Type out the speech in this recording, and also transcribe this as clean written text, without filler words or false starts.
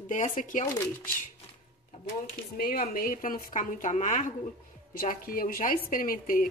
Dessa aqui ao leite, tá bom? Eu quis meio a meio pra não ficar muito amargo, já que eu já experimentei.